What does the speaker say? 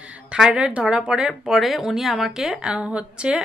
Thyroid ধরা পড়ার পরে উনি আমাকে হচ্ছে।